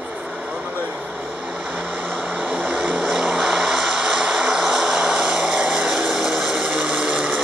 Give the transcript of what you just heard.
On the move.